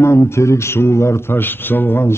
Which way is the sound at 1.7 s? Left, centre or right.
Left.